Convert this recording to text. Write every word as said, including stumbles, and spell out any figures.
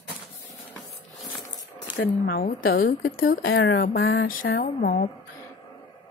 Tình mẫu tử kích thước R ba sáu một.